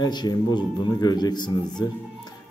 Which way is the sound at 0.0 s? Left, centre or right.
Centre.